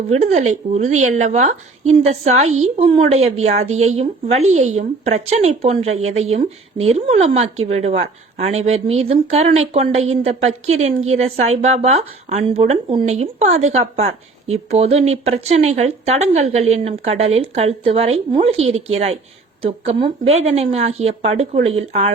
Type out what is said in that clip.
விடுதலை உறுதியல்லவா? இந்த சாயி உம்முடைய வியாதியையும் வலியையும் பிரச்சனை போன்ற எதையும் நிர்மூலமாக்கி விடுவார். அனைவர் மீதும் கருணை கொண்ட இந்த பக்கீர் என்கிற சாய்பாபா அன்புடன் உன்னையும் பாதுகாப்பார். இப்போது நீ பிரச்சனைகள் தடங்கல்கள் என்னும் கடலில் கழுத்து வரை மூழ்கி இருக்கிறாய். துக்கமும் வேதனையுமாகிய படுகொலையில்.